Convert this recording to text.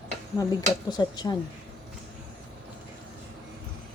Mabigat to sa tiyan.